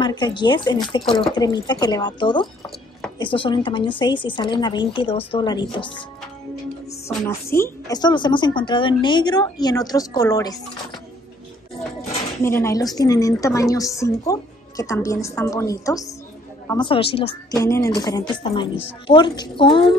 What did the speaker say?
Marca Guess en este color cremita que le va todo. Estos son en tamaño 6 y salen a 22 dolaritos. Son así. Estos los hemos encontrado en negro y en otros colores. Miren, ahí los tienen en tamaño 5, que también están bonitos. Vamos a ver si los tienen en diferentes tamaños. Porque como